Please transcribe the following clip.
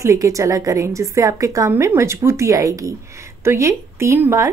लेके चला करें, जिससे आपके काम में मजबूती आएगी। तो ये 3 बार।